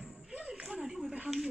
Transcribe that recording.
Ɛnyɛ me nko na ade wei bɛha me.